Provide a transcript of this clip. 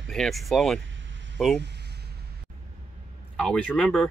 New Hampshire flowing. Boom. Always remember,